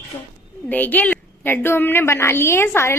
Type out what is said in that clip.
देखिए लड्डू हमने बना लिए हैं सारे।